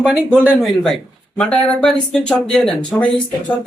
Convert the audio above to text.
Company golden wheel bike. মালটা একবার screenshot দিয়ে নেন সবাই, স্ক্রিনশট।